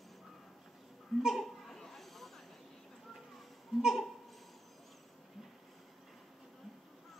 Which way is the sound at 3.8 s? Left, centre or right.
Centre.